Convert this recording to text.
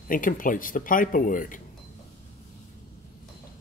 And completes the paperwork.